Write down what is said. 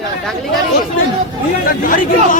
গাড়ি কিন্তু।